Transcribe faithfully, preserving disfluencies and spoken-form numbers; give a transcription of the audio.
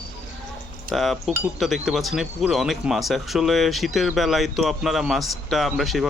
তা পুকুরটা দেখতে পাচ্ছেন, এই পুকুরে অনেক মাছ। আসলে শীতের বেলায় তো আপনারা মাছটা আমরা সেভাবে।